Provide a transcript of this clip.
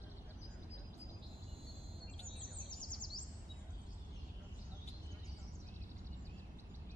(no speech)